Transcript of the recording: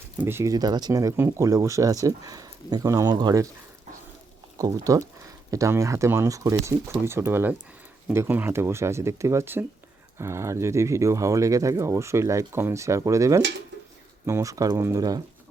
বেশি কিছু দেখাচ্ছি না, দেখুন কোলে বসে আছে। দেখুন আমার ঘরের কবুতর, এটা আমি হাতে মানুষ করেছি খুবই ছোটোবেলায়। দেখুন হাতে বসে আছে, দেখতে পাচ্ছেন। আর যদি ভিডিও ভালো লেগে থাকে অবশ্যই like, comment, share করে দেবেন। নমস্কার বন্ধুরা।